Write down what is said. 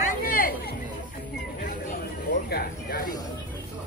Ángel.